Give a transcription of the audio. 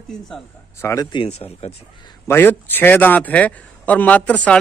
3 साल का। 3.5 साल का जी। भाइयों 6 दांत है और मात्र।